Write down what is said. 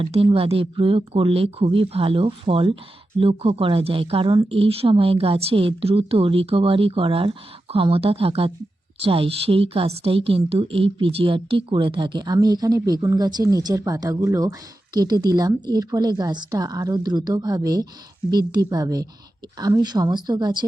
দিন বাদে প্রয়োগ করলে খুবই ভালো ফল লক্ষ্য করা যায়, কারণ এই সময় গাছে দ্রুত রিকভারি করার ক্ষমতা থাকা চাই, সেই কাজটাই কিন্তু এই পিজিআরটি করে থাকে। আমি এখানে বেগুন গাছের নিচের পাতাগুলো কেটে দিলাম, এর ফলে গাছটা আরও দ্রুতভাবে বৃদ্ধি পাবে। আমি সমস্ত গাছের।